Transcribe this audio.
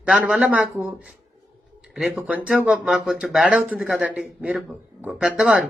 దానివల్ల మాకు రేపు కొంచెం మాకు కొంచెం బ్యాడ్ అవుతుంది కదండి. మీరు పెద్దవారు.